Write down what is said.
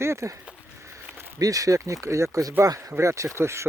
Більше як Козьба, вряд чи хтось що.